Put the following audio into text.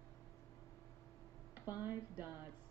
5 dots.